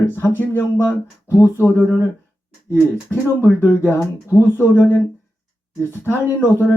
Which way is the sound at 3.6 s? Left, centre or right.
Left.